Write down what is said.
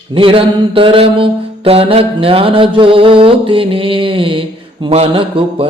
నిరంతరము తన జ్ఞానజ్యోతిని మనకు.